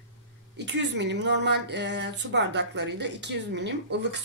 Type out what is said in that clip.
200 milim normal su bardaklarıyla 200 milim ılık.